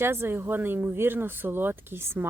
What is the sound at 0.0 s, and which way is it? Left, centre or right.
A woman's voice, centre.